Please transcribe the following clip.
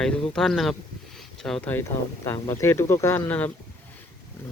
ทุกๆท่านนะครับ ชาวไทยชาวต่างประเทศทุกๆท่านนะครับ